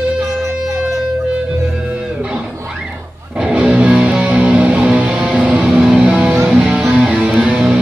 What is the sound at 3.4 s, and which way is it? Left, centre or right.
Music, centre.